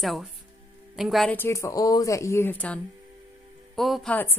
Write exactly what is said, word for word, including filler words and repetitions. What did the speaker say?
Self, and gratitude for all that you have done. All parts